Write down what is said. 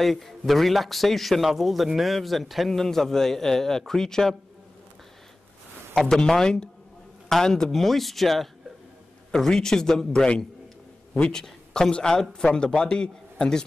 The relaxation of all the nerves and tendons of a creature, of the mind, and the moisture reaches the brain, which comes out from the body, and this